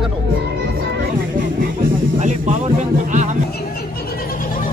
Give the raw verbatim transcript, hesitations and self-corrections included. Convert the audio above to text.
ખાલી power bank.